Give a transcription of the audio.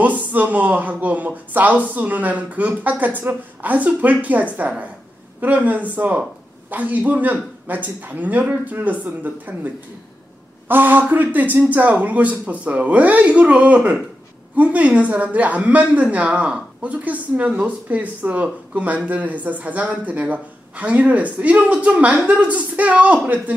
노스 뭐 하고 뭐 사우스 운운하는 그 파카처럼 아주 bulky하지도 않아요. 그러면서 딱 입으면 마치 담요를 둘러쓴 듯한 느낌. 아, 그럴 때 진짜 울고 싶었어요. 왜 이거를 국내에 있는 사람들이 안 만드냐. 오죽했으면 노스페이스 그 만드는 회사 사장한테 내가 항의를 했어요. 이런 거 좀 만들어주세요. 그랬더니.